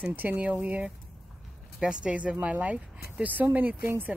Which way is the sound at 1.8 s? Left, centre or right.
Centre.